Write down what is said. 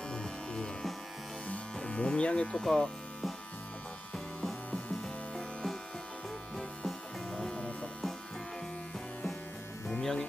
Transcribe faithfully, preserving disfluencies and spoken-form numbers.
もみあげとか、なかなかもみあげ。